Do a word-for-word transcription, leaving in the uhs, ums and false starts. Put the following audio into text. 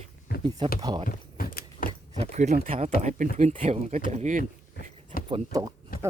มี support แต่พื้นรองเท้าต่อให้เป็นพื้น trail มันก็จะลื่น ถ้าฝนตก